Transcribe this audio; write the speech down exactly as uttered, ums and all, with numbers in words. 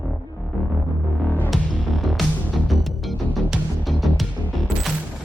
(no speech)